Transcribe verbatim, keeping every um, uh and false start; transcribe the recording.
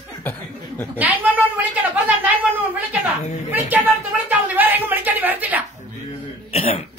Nine one one വിളിക്കണ്ട, പറഞ്ഞ nine one one വിളിക്കണ്ട, വിളിക്കേണ്ടടുത്ത് വിളിച്ചാൽ മതി, വേറെ എങ്ങും വിളിക്കേണ്ടി വരത്തില്ല.